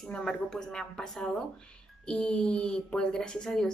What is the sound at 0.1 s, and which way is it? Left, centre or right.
Speech, centre.